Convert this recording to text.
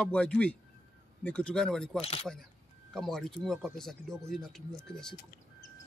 Hajui ni kitu gani walikuwa wakifanya, kama walitumiwa kwa pesa kidogo, hii inatumiwa kila siku.